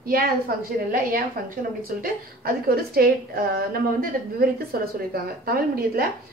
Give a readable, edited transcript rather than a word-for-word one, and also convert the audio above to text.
ஏன் அது ஃபங்க்ஷன் இல்லை, ஏன் ஃபங்க்ஷன் அப்படின்னு சொல்லிட்டு அதுக்கு ஒரு ஸ்டேட் நம்ம வந்து அதை விவரித்து சொல்ல சொல்லியிருக்காங்க. தமிழ் மீடியத்தில்.